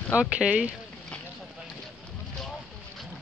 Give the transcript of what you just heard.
Okay.